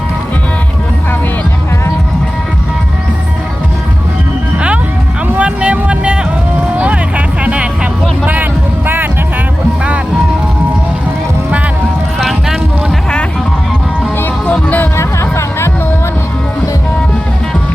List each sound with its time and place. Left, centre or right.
4.5 s music: right
5.4 s vehicle: centre
5.7 s music: right
6.6 s a sound: right
7.4 s music: right
14.4 s music: left
14.9 s music: left